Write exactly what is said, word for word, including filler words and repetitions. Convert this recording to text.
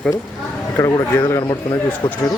ఇక్కడ కూడా గేదెలు కనబడుతున్నాయి, చూసుకోవచ్చు మీరు.